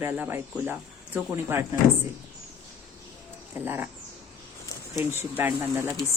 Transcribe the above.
नवऱ्याला, बायकोला, जो कोणी पार्टनर असेल त्याला फ्रेंडशिप बँड बांधायला विसरू.